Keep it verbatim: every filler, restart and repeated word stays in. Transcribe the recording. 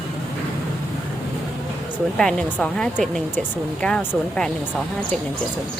ศูนย์ แปด หนึ่ง สอง ห้า เจ็ด หนึ่ง เจ็ด ศูนย์ เก้า ศูนย์ แปด หนึ่ง สอง ห้า เจ็ด หนึ่ง เจ็ด ศูนย์